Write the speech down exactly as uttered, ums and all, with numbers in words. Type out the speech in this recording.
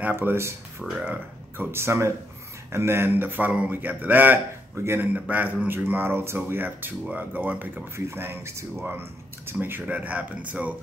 Indianapolis for uh, Coach Summit. And then the following week after that, we're getting the bathrooms remodeled, so we have to uh, go and pick up a few things to um, to make sure that happens. So.